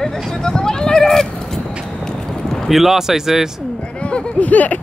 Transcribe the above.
This shit doesn't want to light up. You lost, Isaiah.